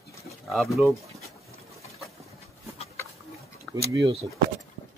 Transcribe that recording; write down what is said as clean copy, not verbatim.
आप लोग कुछ भी हो सकता है।